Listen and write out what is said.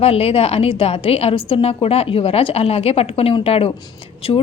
లేదా అని దాత్రి అరుస్తున్నా కూడా యువరాజ్ అలాగే పట్టుకొని ఉంటాడు. చూడు.